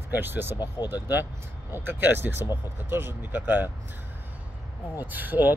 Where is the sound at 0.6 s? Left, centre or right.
Left.